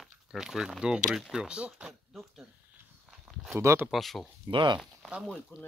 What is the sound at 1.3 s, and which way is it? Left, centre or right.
Speech, right.